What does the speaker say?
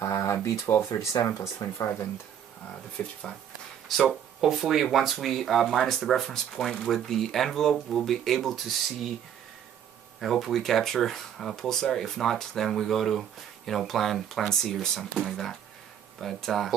B1237 plus 25 and the 55. So hopefully once we minus the reference point with the envelope, we'll be able to see. I hope we capture a pulsar. If not, then we go to, you know, plan C or something like that. But